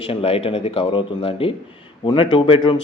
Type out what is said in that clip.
Light అనేది cover అవుతుందండి. ఉన్న 2 బెడ్రూమ్స్.